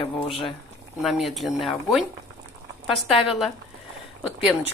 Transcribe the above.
Его уже на медленный огонь поставила. Вот пеночка.